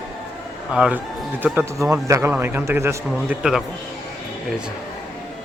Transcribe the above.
আর ভিতরটা তো তোমার দেখালাম, এখান থেকে জাস্ট মন্দিরটা দেখো, এই যে।